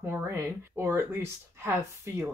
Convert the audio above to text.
Moiraine, or at least have feelings.